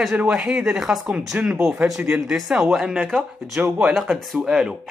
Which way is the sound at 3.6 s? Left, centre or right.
Right.